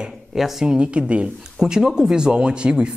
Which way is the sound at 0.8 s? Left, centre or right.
Right.